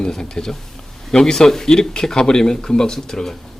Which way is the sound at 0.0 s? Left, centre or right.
Centre.